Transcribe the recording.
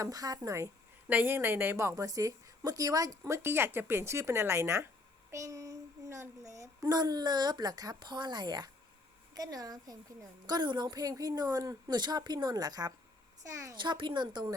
สัมภาษณ์หน่อยไหนยังไหนไหนบอกมาสิเมื่อกี้อยากจะเปลี่ยนชื่อเป็นอะไรนะ เป็นนนท์เลิฟ นนเลิฟเหรอครับเพราะอะไรอ่ะ ก็หนูร้องเพลงพี่นนท์ ก็หนูร้องเพลงพี่นนท์หนูชอบพี่นนท์เหรอครับ ใช่ ชอบพี่นนท์ตรงไหน